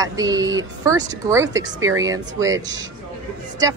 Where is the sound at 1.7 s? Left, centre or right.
Right.